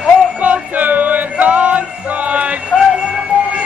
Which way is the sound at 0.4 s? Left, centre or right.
Right.